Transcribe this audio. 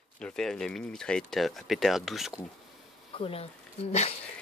Nous allons faire une mini mitraillette à pétard 12 coups. Colin.